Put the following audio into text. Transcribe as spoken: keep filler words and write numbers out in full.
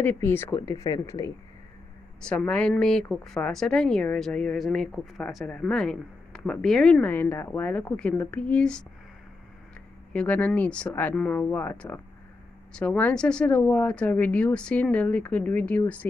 The peas cook differently. So mine may cook faster than yours, or yours may cook faster than mine. But bear in mind that while you're cooking the peas, you're gonna need to add more water. So once you see the water reducing, the liquid reducing,